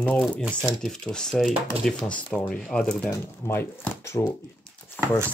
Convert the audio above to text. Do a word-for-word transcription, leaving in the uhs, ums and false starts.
No incentive to say a different story other than my true first.